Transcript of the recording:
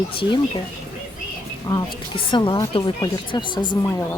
Відтінки, в такий салатовий колір, це все з мила.